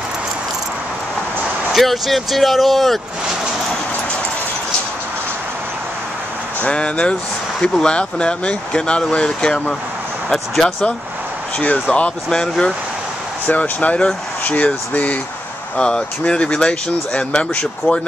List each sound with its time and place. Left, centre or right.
1.7 s speech: centre
6.6 s speech: left
11.9 s speech: left
13.5 s speech: left
15.8 s speech: centre